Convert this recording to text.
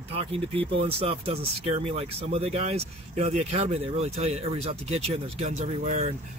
Talking to people and stuff doesn't scare me like some of the guys. You know, the academy, they really tell you everybody's out to get you and there's guns everywhere and